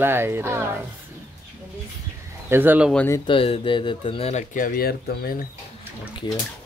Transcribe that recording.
Aire, va. Ay, sí, delicia. Eso es lo bonito de tener aquí abierto, miren. Aquí ve.